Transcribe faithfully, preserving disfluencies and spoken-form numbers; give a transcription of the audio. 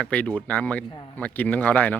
ไปดูดน้ำมามากินของเขาได้เนาะ